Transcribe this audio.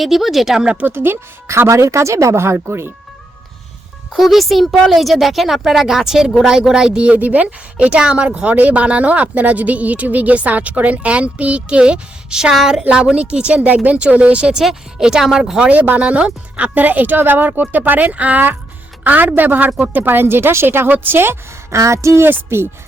দিব, যেটা আমরা প্রতিদিন খাবারের কাজে ব্যবহার করি। খুবই সিম্পল। এই যে দেখেন, আপনারা গাছের গোড়ায় গোড়ায় দিয়ে দিবেন। এটা আমার ঘরে বানানো। আপনারা যদি ইউটিউবে গিয়ে সার্চ করেন NPK সার লাবণী কিচেন, দেখবেন চলে এসেছে। এটা আমার ঘরে বানানো, আপনারা এটাও ব্যবহার করতে পারেন। আর ব্যবহার করতে পারেন যেটা, সেটা হচ্ছে TSP।